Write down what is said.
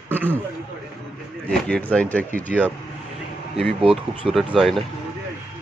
एक ये design check कीजिए आप, ये भी बहुत खूबसूरत डिज़ाइन है।